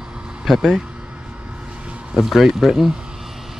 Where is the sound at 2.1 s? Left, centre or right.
Centre.